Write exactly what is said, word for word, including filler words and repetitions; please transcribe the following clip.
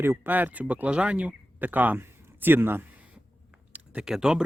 Перцю, баклажанів. Така цінна, таке добре.